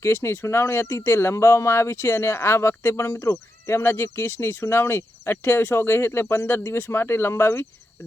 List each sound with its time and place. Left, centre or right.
0.0 s speech: left